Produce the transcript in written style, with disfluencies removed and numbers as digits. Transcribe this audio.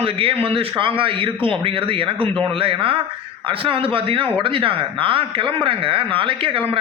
அவங்க கேம் வந்து ஸ்ட்ராங்காக இருக்கும் அப்படிங்கிறது எனக்கும் தோணலை. ஏன்னா அர்ச்சனா வந்து பார்த்தீங்கன்னா உடஞ்சிட்டாங்க. நான் கிளம்புறேங்க, நாளைக்கே கிளம்புறேன்.